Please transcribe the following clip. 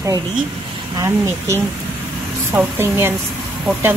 Ready. I am making South Indian hotel.